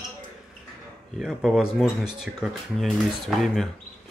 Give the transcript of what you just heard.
Я по возможности, как у меня есть время,